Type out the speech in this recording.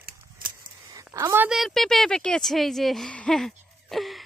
আমাদের পেঁপে পেকেছে, এই যে।